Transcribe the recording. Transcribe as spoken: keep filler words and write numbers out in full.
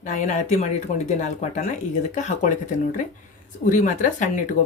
ನಾ ಏನು ಅಳತಿ ಮಾಡಿ ಇಟ್ಕೊಂಡಿದ್ದೆ ನಾಲ್ಕು ವಾಟನ, ಈಗ ಅದಕ್ಕೆ ಹಾಕೊಳಕತ್ತೇನೆ ನೋಡ್ರಿ. ಉರಿ ಮಾತ್ರ ಸಣ್ಣ ಇಟ್ಕೋ.